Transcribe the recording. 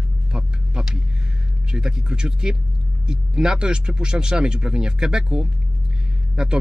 Puppy, czyli taki króciutki. I na to już przypuszczam, trzeba mieć uprawnienia w Quebecu.